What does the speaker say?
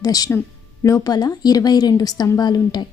దర్శనం. లోపల 22 స్తంభాలుంటాయి.